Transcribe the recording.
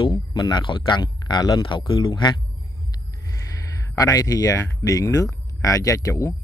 Mình khỏi cần lên thổ cư luôn ha. Ở đây thì điện nước gia chủ.